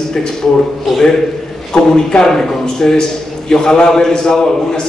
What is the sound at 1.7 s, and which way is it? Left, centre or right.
A man's voice, centre.